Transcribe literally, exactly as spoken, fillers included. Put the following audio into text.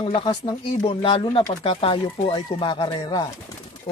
Lakas ng ibon, lalo na pagka tayo po ay kumakarera.